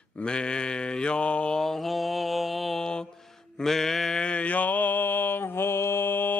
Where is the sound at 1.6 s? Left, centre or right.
Centre.